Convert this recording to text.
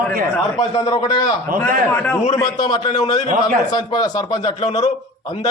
సర్పంచ్ అందరూ ఒకటే కదా. ఊరు మొత్తం అట్లనే ఉన్నది. వీళ్ళు నలుగురు సర్పంచ్ అట్లే ఉన్నారు. అందరు.